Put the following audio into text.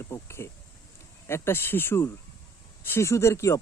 পক্ষে। একটা শিশুদের কি।